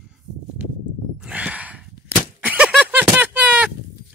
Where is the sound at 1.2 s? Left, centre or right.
Centre.